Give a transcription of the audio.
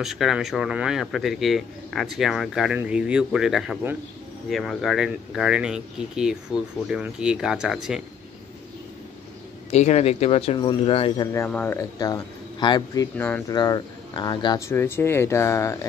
নমস্কার, আমি স্বর্ণময়। আপনাদেরকে আজকে আমার গার্ডেন রিভিউ করে দেখাবো যে আমার গার্ডেনে কি কি ফুল ফোটে এবং কী কী গাছ আছে। এইখানে দেখতে পাচ্ছেন বন্ধুরা, এখানে আমার একটা হাইব্রিড নয়নতারার গাছ রয়েছে। এটা